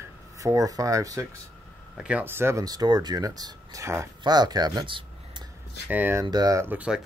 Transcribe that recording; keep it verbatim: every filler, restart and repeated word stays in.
Four, five, six. I count seven storage units, file cabinets, and uh, looks like